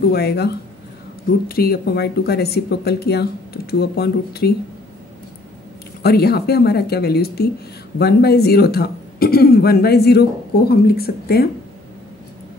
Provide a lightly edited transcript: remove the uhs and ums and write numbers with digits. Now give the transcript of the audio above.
2 आएगा। √3 upon y2 का reciprocal किया तो 2 अपॉन √3। और यहाँ पे हमारा क्या वैल्यूज थी, 1/0 था। 1/0 को हम लिख सकते हैं।